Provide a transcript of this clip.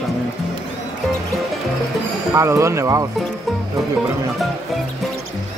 También. Ah, los dos nevados. Tokio Premio.